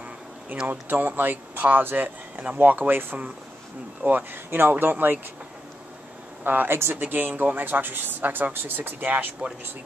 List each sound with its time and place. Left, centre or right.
0.7 s speech: right
4.5 s speech: right
6.4 s speech: right